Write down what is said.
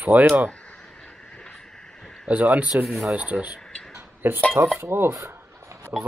Feuer. Also anzünden heißt das. Jetzt Topf drauf.